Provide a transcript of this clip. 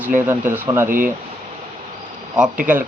లేదని తెలుసుకున్నది. ఆప్టికల్.